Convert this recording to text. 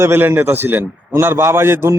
লেভেলের নেতা ছিলেন। ওনার বাবা যে।